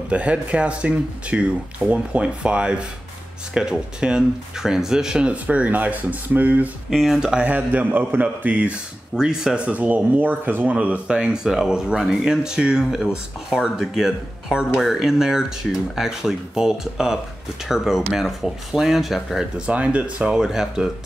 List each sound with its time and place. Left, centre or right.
0.1 s speech: centre
6.9 s speech: centre
7.4 s speech: right
9.1 s speech: centre
9.7 s speech: right; by 19.6 s centre
19.6 s speech: centre